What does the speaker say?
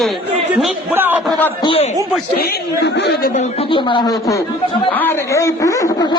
মিথ্যা অপবাদ দিয়ে দিন দুপুরে এবং পিটিয়ে মারা হয়েছে। আর এই পুলিশ।